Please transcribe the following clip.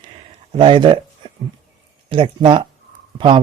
അതായത് ലഗ്ന ഭാവ.